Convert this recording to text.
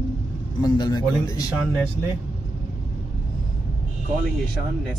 Mangalmay college. Ishan Nestle. Calling Ishan.